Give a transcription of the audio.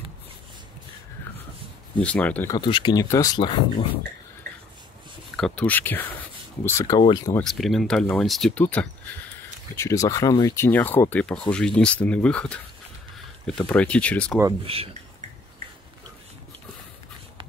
Не знаю, это катушки не Тесла, но катушки высоковольтного экспериментального института. Через охрану идти неохота, и, похоже, единственный выход — это пройти через кладбище.